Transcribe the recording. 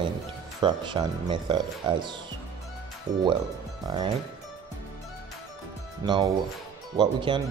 Fraction method as well. All right, now what we can